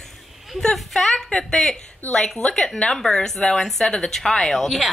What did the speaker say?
The fact that they, like, look at numbers, though, instead of the child. Yeah.